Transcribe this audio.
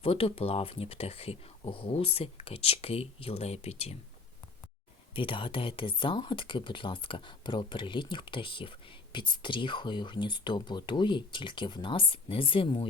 Водоплавні птахи, гуси, качки й лебіді. Відгадайте загадки, будь ласка, про перелітніх птахів. Під стріхою гніздо будує, тільки в нас не зимує.